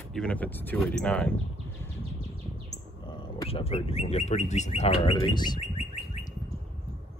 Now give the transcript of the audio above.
Even if it's a 289, which I've heard you can get pretty decent power out of these.